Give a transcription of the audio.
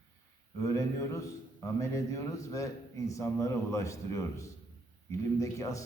Öğreniyoruz, amel ediyoruz ve insanlara ulaştırıyoruz. İlimdeki asıl